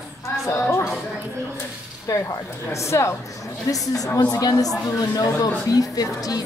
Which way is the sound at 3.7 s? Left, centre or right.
Left.